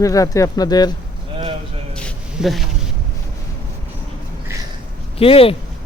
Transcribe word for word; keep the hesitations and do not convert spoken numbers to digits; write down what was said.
রাতে আপনাদের কে?